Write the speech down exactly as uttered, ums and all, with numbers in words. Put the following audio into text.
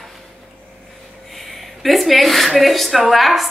This man just finished the last